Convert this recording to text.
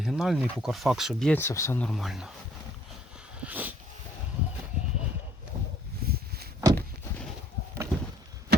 Оригінальний, по Карфаксу б'ється, все нормально.